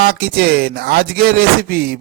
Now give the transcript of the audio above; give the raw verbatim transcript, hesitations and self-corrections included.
Kitchen. আজকের recipe.